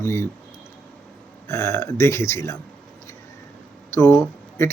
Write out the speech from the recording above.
আমি দেখেছিলাম। তো।